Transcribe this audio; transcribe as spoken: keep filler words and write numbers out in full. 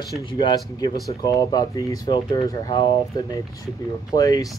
You guys can give us a call about these filters or how often they should be replaced.